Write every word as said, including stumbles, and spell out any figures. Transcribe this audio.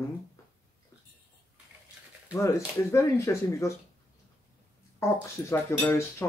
Well, it's, it's very interesting because ox is like a very strong.